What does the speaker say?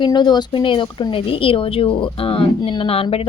పిండో దోసపిండో ఏదో ఒకటి ఉండేది. ఈరోజు నిన్న నానబెట్టడం.